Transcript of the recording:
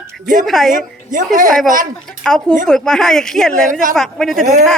พี่ไผ่ ยิ้ม พี่ไผ่บอก เอาครูฝึกมาให้เครียดเลยไม่จะฟังไม่รู้จะดูท่า